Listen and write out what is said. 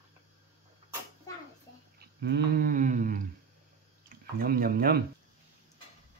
Yum, yum, yum.